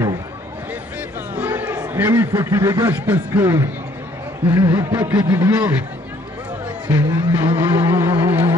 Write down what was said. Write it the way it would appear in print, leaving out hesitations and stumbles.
Mais oui, il faut qu'il dégage parce que il ne veut pas que du bien.